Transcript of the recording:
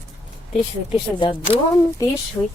Пішли, пішли додому, пішли.